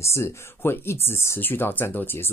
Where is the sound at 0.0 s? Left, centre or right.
Left.